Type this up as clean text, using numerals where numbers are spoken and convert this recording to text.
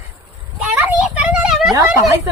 എടാ, നീ ഇത്ര നേരം എവിടെ ഞാൻ പായസം.